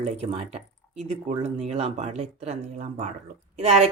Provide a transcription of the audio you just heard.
ലേക്ക് മാറ്റാം. ഇത് കൂടുതൽ നീളാൻ പാടില്ല, ഇത്ര നീളാൻ പാടുള്ളൂ. ഇത്.